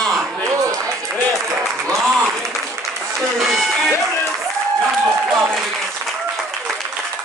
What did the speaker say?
Line. Service. Number 5.